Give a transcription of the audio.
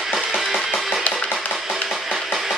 (no speech)